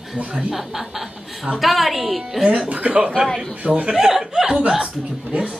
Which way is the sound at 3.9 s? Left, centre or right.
Centre.